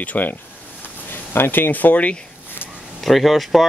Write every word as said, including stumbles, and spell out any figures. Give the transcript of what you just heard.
Twin. nineteen forty, three horsepower.